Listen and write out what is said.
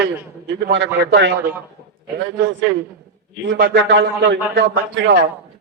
ఇది మనకు కొత్త కాదు. దయచేసి ఈ మధ్య కాలంలో ఇంకా మంచిగా.